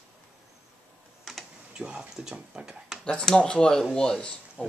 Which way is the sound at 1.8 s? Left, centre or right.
Centre.